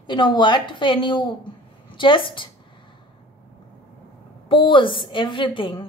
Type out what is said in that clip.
You know what, when you just pause everything.